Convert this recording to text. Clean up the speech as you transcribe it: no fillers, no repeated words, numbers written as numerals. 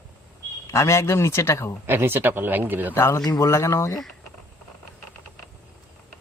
আমি একদম নিচেটা খাবো। নিচেটা করলে ভেঙে দেবে। তাহলে তুমি বললা কেন আমাকে?